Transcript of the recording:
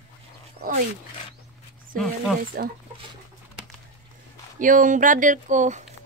Oy. So yan guys, oh. Yung brother ko.